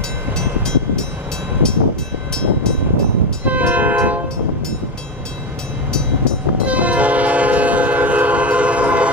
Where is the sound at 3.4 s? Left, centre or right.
Right.